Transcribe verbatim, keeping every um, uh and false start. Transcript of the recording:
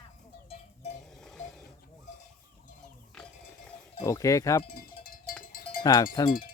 โอเคครับ หากท่าน